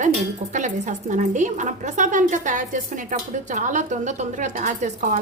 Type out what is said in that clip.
నేను కుక్కర్లో వేసేస్తున్నానండి. మనం ప్రసాదానికి తయారు చేసుకునేటప్పుడు చాలా తొందర తొందరగా తయారు చేసుకోవాలి.